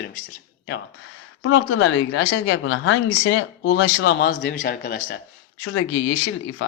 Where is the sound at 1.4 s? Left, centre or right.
Left.